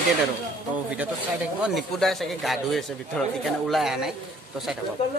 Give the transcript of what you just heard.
আৰু তো ভিডিঅ'টো চাই থাকিব। নিপুদাই চাগে গা ধুই আছে ভিতৰত, সেইকাৰণে ওলাই অহা নাই। তো চাই থাকক।